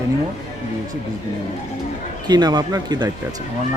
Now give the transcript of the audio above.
ট্রেনিংও দিয়েছি 20 দিনের মধ্যে। কি নাম আপনার, কি দায়িত্বে আছেন? আমার নাম।